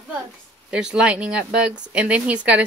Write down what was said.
Bugs. There's lightning up bugs. And then he's got a